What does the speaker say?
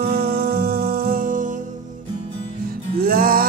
Black.